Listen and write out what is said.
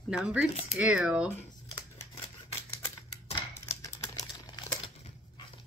Number 2.